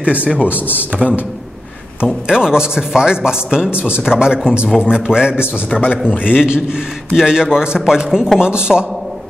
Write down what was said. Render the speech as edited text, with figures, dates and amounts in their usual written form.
Etc hosts, tá vendo? Então é um negócio que você faz bastante se você trabalha com desenvolvimento web, se você trabalha com rede, e aí agora você pode, com um comando só,